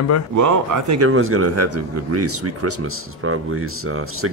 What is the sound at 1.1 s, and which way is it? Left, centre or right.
Speech, right.